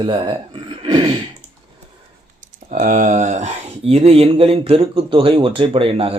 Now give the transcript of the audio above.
இதில் இரு எண்களின் பெருக்குத்தொகை ஒற்றைப்படை எண்ணாக.